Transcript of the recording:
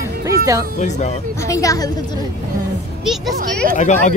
Please don't. Please don't. Yeah, that's what I The scariest I go. I'll